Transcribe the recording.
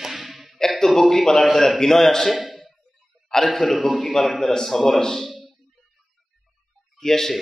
এক তো বকরি পালার দ্বারা বিনয় আসে, আরেক হলো বকরি পালার দ্বারা সবর আসে। কি আসে?